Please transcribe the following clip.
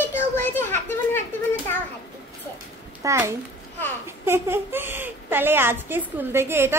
কেউ বলছে হাত দেবে না, হাত দেবে না, তাও হাত দিচ্ছে। তাই? হ্যাঁ। তাহলে আজকে স্কুল থেকে এটা।